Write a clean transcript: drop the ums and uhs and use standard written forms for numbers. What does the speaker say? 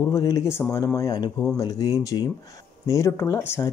പൂർവ്വകേളിക്ക് സമാനമായ അനുഭവം നൽകുകയും ചെയ്യും. നേരിട്ടുള്ള.